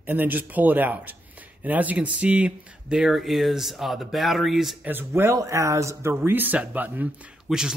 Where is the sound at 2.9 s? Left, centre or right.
Centre.